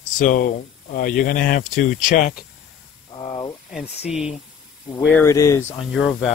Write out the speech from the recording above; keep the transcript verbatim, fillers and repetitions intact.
So uh, you're gonna have to check uh, and see where it is on your valve.